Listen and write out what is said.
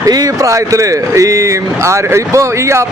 ഈ പ്രായത്തില് ഇപ്പൊ ഈ യാത്ര.